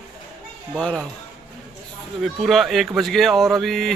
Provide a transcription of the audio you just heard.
12, अभी पूरा 1 बज गए और अभी।